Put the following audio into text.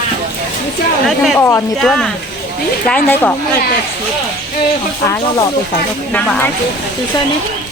ยังอ่อนอยู่ตัวนึง ร้านไหนก่อน 180 เราหลอกไปใส่เราบ่มาเอา ซื้อเส้นนี้